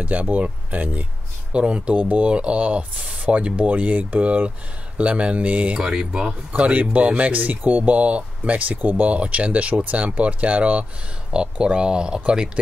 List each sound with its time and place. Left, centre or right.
0.0 s speech: right
5.8 s speech: centre
6.5 s speech: right